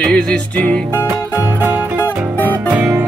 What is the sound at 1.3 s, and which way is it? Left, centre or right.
Music, right.